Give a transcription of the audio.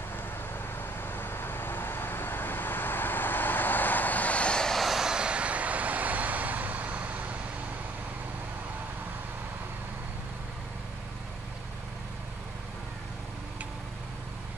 (no speech)